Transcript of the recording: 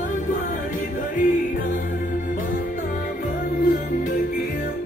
Qua nhìn thấy nàng mà ta vẫn vương đời kiếp.